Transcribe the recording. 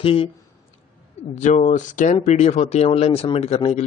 ही जो scan PDF होती है ऑनलाइन सबमिट करने के लिए।